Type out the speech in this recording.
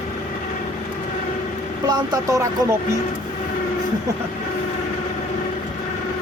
Plantatora konopi.